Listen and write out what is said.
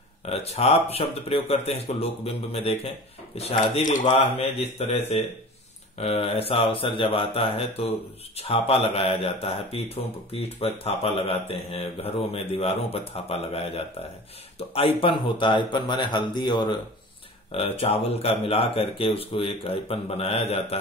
छाप शब्द प्रयोग करते हैं, इसको लोकबिंब में देखें कि शादी विवाह में जिस तरह से ऐसा अवसर जब आता है तो छापा लगाया जाता है, पीठ पर थापा लगाते हैं, घरों में दीवारों पर थापा लगाया जाता है। तो ऐपन होता है, ऐपन माने हल्दी और चावल का मिला करके उसको एक ऐपन बनाया जाता है।